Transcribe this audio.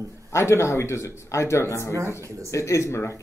I don't know how he does it. I don't know how he does it. It is miraculous.